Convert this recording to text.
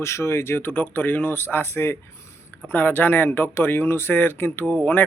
অবশ্যই যেহেতু ডক্টর ইউনূস আছে, আপনারা জানেন ডক্টর ইউনূসের কিন্তু অনেক।